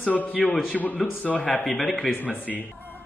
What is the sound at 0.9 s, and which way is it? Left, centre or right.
Speech, left.